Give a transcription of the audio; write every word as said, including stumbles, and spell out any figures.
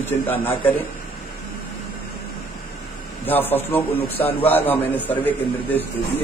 चिंता ना करें। जहां फसलों को नुकसान हुआ है वहां मैंने सर्वे के निर्देश दे दिए।